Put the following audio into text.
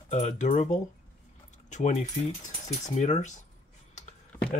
Durable, 20 feet, 6 meters.